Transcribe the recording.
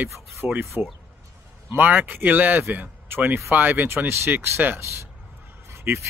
44. Mark 11, 25 and 26 says, If